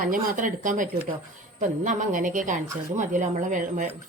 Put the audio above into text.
മഞ്ഞ മാത്രം എടുക്കാൻ പറ്റൂ കേട്ടോ. ഇപ്പം ഇന്ന് അമ്മ അങ്ങനെയൊക്കെ കാണിച്ചത് മതിയല്ലോ നമ്മളെ.